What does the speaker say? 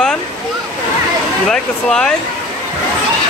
Fun? You like the slide?